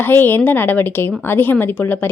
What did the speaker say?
இத்தகைய எந்த நடவடிக்கையும் அதிக மதிப்புள்ள.